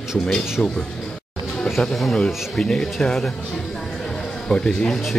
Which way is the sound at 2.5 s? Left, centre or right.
Centre.